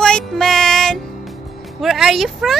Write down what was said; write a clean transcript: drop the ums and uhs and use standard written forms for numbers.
White man. Where are you from?